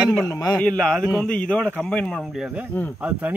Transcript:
பண்ணுமா? இல்ல, அதுக்கு வந்து இதோட கம்பைன் பண்ண முடியாது. அது தனி.